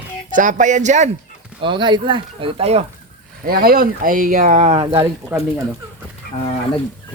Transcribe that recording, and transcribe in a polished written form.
Sapa yan dyan. Oo nga, dito na. Dito tayo. Kaya ngayon ay galing po kaming ano, nag